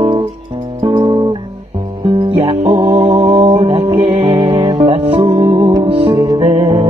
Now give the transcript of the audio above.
¿Y ahora qué va a suceder?